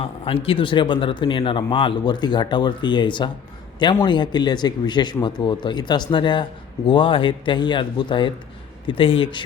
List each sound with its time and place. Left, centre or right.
0.0 s a man's voice: left